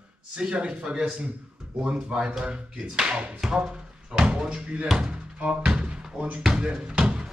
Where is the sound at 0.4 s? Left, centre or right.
Right.